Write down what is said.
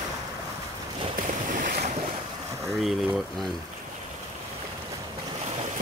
Really hot, man.